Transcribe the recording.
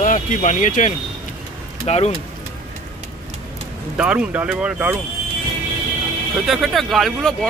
কি বানিয়েছেন, দারুণ দারুণ, ডালে বড়া দারুণ। খেতে খেতে গালগুলো বড়।